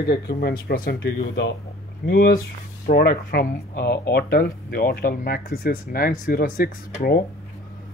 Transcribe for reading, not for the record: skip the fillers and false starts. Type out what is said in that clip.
Equipments present to you the newest product from Autel, the Autel MaxiSys 906 Pro.